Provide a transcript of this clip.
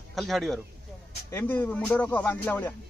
ଖାଲି ଝାଡ଼ିବାରୁ। ଏମିତି ମୁଣ୍ଡ ରଖ ବାନ୍ଧିଲା ଭଳିଆ।